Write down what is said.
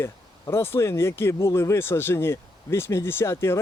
Рослин, які були висаджені в 80-ті.